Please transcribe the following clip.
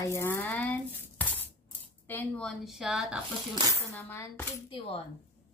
Ayan. 10 won siya. Tapos yung ito naman, 50 won.